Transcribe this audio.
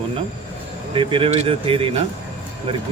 ఉన్నాం. రేపు 25వ తేదీన మరి.